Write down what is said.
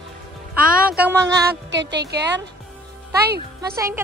Ah, kang mga caretaker? Tay, masain ka.